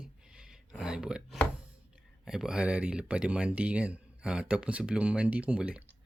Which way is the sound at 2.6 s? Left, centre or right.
Right.